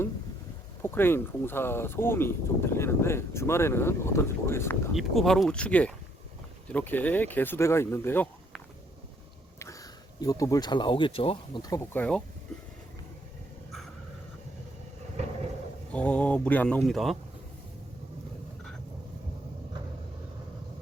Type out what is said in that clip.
포크레인 공사 소음이 좀 들리는데 주말에는 어떤지 모르겠습니다. 입구 바로 우측에 이렇게 개수대가 있는데요. 이것도 물 잘 나오겠죠? 한번 틀어볼까요? 물이 안 나옵니다.